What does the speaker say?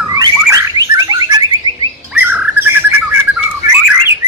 (no speech)